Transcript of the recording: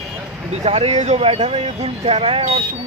बेचारे ये जो बैठे ना, ये जुल्म सह रहा है और तुम।